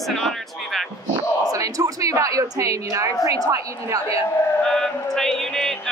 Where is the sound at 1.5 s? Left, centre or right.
Right.